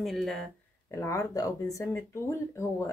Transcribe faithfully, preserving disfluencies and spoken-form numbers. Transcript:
العرض أو بنسمي الطول هو.